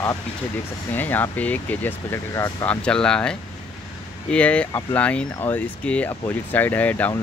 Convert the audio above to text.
आप पीछे देख सकते हैं यहाँ पे KJS project का काम चल रहा है। ये है अपलाइन और इसके अपोजिट साइड है डाउन।